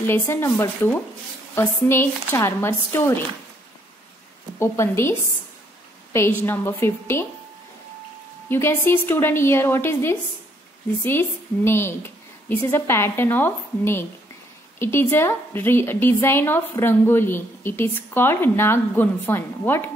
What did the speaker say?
Lesson number 2, A Snake Charmer Story. Open this, page number 50. You can see student here, what is this? This is snake. This is a pattern of snake. It is a design of Rangoli. It is called Nag Gunfan. What?